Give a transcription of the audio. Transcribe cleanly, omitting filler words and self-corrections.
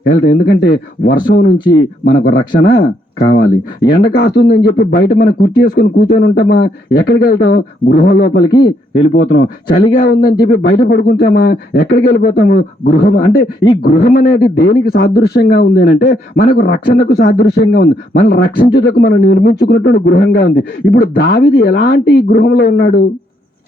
వెళ్తాం. ఎందుకంటే వర్షం నుంచి మనకు రక్షణ కావాలి. ఎండ కాస్తుందని చెప్పి బయట మనం కుర్చీ వేసుకొని కూర్చొని ఉంటామా? ఎక్కడికి వెళ్తాం? గృహం లోపలికి వెళ్ళిపోతున్నాం. చలిగా ఉందని చెప్పి బయట పడుకుంటామా? ఎక్కడికి వెళ్ళిపోతాము? గృహం. అంటే ఈ గృహం అనేది దేనికి సాదృశ్యంగా ఉంది అని అంటే మనకు రక్షణకు సాదృశ్యంగా ఉంది. మనం రక్షించుటకు మనం నిర్మించుకున్నటువంటి గృహంగా ఉంది. ఇప్పుడు దావీదు ఎలాంటి గృహంలో ఉన్నాడు?